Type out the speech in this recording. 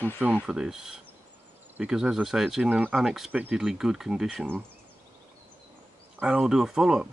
Film for this, because as I say, it's in an unexpectedly good condition, and I'll do a follow-up.